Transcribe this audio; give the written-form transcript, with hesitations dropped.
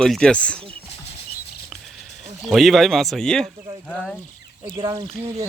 চলতেছ হই ভাই, মাছ হইয়ে। এই গ্রামীণ চিংড়ি।